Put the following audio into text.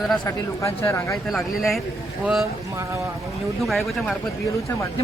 मतदानासाठी लोकांच्या रांगा इथे लागलेल्या आहेत व निवडणूक आयोगाच्या मार्फत BLOच्या माध्यमातून.